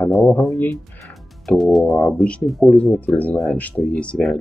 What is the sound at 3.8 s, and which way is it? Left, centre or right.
Speech, left.